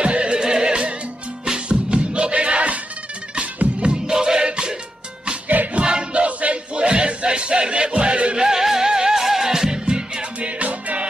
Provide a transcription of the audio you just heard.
Es un mundo tenaz, un mundo verde, que cuando se enfurece se revuelve.